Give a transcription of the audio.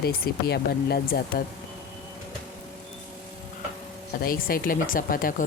Recipe या बनल्याच जातात. आता एक साईडला मी चपात्या करून.